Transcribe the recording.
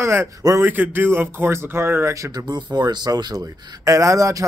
Where we could do, of course, the Carter erection to move forward socially. And I'm not trying.